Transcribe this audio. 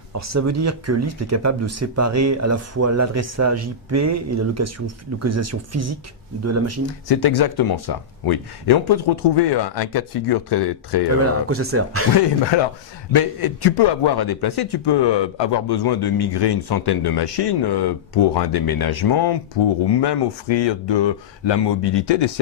Alors ça veut dire que LISP est capable de séparer à la fois l'adressage IP et la localisation physique de la machine? C'est exactement ça, oui. Et on peut retrouver un cas de figure très, très... Voilà, à quoi ça sert? Oui, bah alors, mais tu peux avoir à déplacer, tu peux avoir besoin de migrer une centaine de machines pour un déménagement, pour ou même offrir de la mobilité, des